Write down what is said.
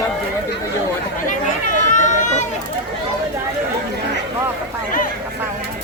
ถือว่าเป็นประโยชน์ ก็กระเป๋ากระเป๋า